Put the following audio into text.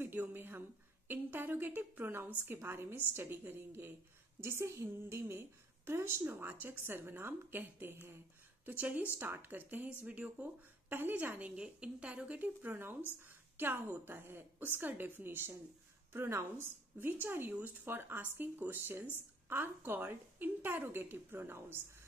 Video में हम interrogative pronounce के बारे में स्टडी करेंगे, जिसे हिंदी में प्रश्नवाचक सर्वनाम कहते हैं। तो चलिए स्टार्ट करते हैं इस वीडियो को। पहले जानेंगे इंटेरोगेटिव प्रोनाउंस क्या होता है, उसका definition. Pronouns which are used for asking questions are called interrogative pronouns.